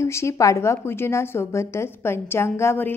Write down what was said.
दिवशी पाडवा पूजनासोबतच पंचांगावरील.